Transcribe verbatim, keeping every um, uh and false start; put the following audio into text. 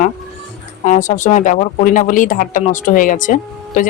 সবসময় ব্যবহার করি না বলেই ধারটা নষ্ট হয়ে গেছে। তো।